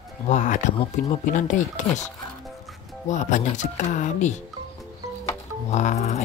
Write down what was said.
Wah, ada mobil-mobilan diecast. Wah, banyak sekali. Wah,